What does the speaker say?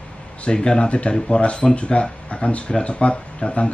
Sehingga nanti dari Polres pun juga akan segera cepat datang.